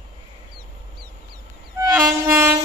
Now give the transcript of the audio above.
(no speech)